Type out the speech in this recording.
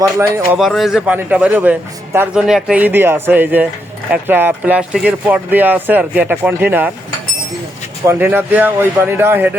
Over হয়ে যে পানিটা বেরোবে তার জন্য একটা ই দেওয়া আছে, এই যে একটা প্লাস্টিকের পট দেওয়া আছে আর কি, একটা কন্টেনার দেওয়া, ওই পানিটা হেডে।